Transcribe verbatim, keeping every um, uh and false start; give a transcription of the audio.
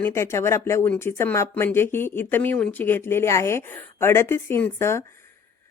आणि त्याच्यावर आपल्या उंचीचं माप, म्हणजे ही इथं मी उंची घेतलेली आहे अडतीस इंच.